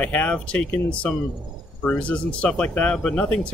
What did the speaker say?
I have taken some bruises and stuff like that, but nothing too